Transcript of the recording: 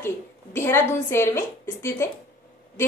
के देहरादून शहर में स्थित है।